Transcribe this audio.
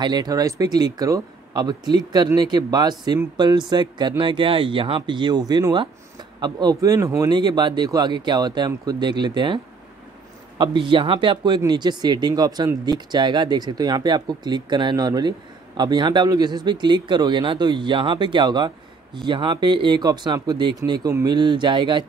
Highlight हो रहा है, इस पर क्लिक करो। अब क्लिक करने के बाद सिंपल से करना क्या है, यहाँ पे ये ओपन हुआ। अब ओपन होने के बाद देखो आगे क्या होता है, हम खुद देख लेते हैं। अब यहाँ पे आपको एक नीचे सेटिंग का ऑप्शन दिख जाएगा, देख सकते हो। यहाँ पे आपको क्लिक करना है नॉर्मली। अब यहाँ पे आप लोग जैसे इस पर क्लिक करोगे ना तो यहाँ पे क्या होगा, यहाँ पे एक ऑप्शन आपको देखने को मिल जाएगा।